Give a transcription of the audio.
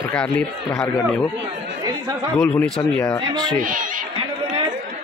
प्रकारले प्रहार गर्ने हो, गोल हुनेछन् या सेभ।